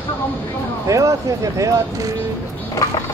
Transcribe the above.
베어하트 하세요, 베어하트.